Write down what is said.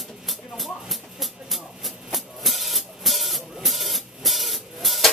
You're gonna walk.